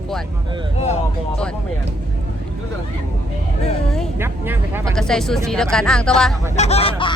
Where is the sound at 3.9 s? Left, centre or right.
Centre.